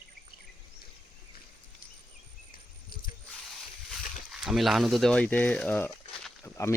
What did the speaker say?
आम्ही लहान होतो तेव्हा इथे आम्ही.